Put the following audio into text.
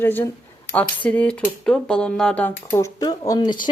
Mirac'ın aksiliği tuttu. Balonlardan korktu. Onun için.